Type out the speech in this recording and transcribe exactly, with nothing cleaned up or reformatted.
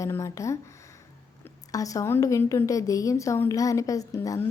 అనమాట. ఆ సౌండ్ వింటుంటే దెయ్యం సౌండ్లా అనిపిస్తుంది.